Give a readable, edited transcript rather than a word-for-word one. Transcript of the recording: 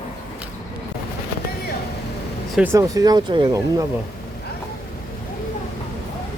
칠성시장 쪽에는 없나봐.